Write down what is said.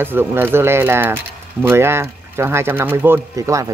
Sử dụng là dơ le là 10A cho 250V thì các bạn phải.